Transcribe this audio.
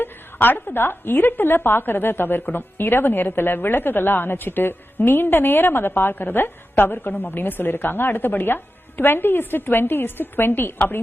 அடுத்ததா இருட்டுல பாக்குறத தவிர்க்கணும். இரவு நேரத்துல விளக்குகளை அணைச்சிட்டு நீண்ட நேரம் அதை பார்க்கறத தவிர்க்கணும் அப்படின்னு சொல்லியிருக்காங்க. அடுத்தபடியா 20:20:20 அப்படின்னு.